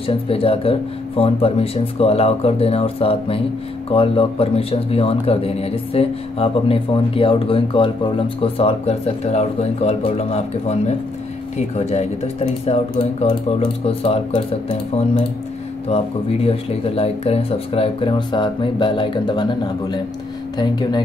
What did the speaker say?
पे जाकर phone permissions को अलाउ कर देना और साथ में ही call log permissions भी ऑन कर देनी है, जिससे आप अपने फ़ोन की outgoing call problems को सॉल्व कर सकते हैं और outgoing call problem आपके फ़ोन में ठीक हो जाएगी। तो इस तरीके से outgoing call problems को सॉल्व कर सकते हैं फ़ोन में। तो आपको वीडियो अच्छी लगी तो लाइक करें, सब्सक्राइब करें और साथ में बेल आइकन दबाना ना भूलें। Thank you.